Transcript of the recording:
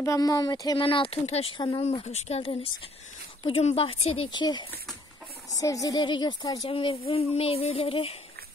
Ben Muhammed Eymen Altuntaş, kanalıma hoş geldiniz. Bugün bahçedeki sebzeleri göstereceğim ve meyveleri.